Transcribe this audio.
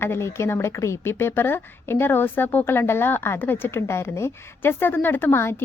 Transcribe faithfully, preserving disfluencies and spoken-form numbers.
അതിലേക്ക് നമ്മുടെ creepy paper, എന്റെ റോസാ പൂക്കളുണ്ടല്ലോ, അത് വെച്ചിട്ടുണ്ടായിരുന്നേ. ജസ്റ്റ് അതൊന്നും എടുത്ത് മാറ്റി.